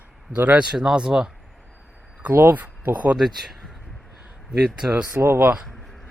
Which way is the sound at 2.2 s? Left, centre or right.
Right.